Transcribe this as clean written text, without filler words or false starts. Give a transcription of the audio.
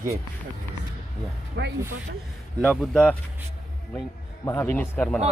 Gate. Yeah. Why important? Lord Buddha going Mahabhinishkramana.